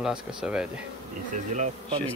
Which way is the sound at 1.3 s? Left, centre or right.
Right.